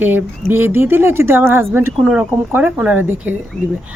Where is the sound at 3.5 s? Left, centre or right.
Centre.